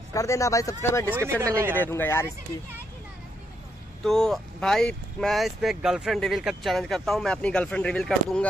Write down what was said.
कर देना भाई सब्सक्राइब, मैं डिस्क्रिप्शन में लिंक दे दूंगा यार इसकी। तो भाई मैं इस पर गर्लफ्रेंड रिवील का चैलेंज करता हूँ, मैं अपनी गर्लफ्रेंड रिवील कर दूंगा।